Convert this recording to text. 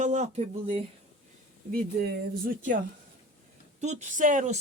Лапи були від взуття. Тут все.